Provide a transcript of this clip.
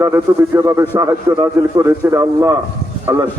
তুমি যেভাবে সাহায্য নাজিল করেছিলে আল্লাহ, আল্লাহ।